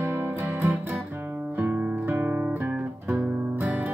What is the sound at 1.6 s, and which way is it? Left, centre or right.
Music, right.